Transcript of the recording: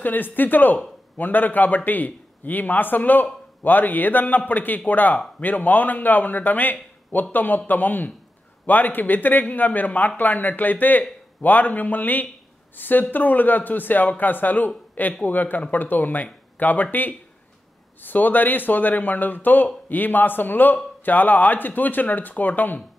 స్థితిలో ఉండరు. కాబట్టి ఈ మాసంలో వారు ఏదన్నప్పటికీ కూడా మీరు మౌనంగా ఉండటమే ఉత్తమోత్తమం. వారికి వ్యతిరేకంగా మీరు మాట్లాడినట్లయితే వారు మిమ్మల్ని శత్రువులుగా చూసే అవకాశాలు ఎక్కువగా కనపడుతూ ఉన్నాయి. కాబట్టి సోదరి సోదరీమణులతో ఈ మాసంలో చాలా ఆచితూచి నడుచుకోవటం.